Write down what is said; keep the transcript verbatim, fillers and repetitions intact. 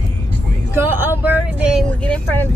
Go over, then get in front of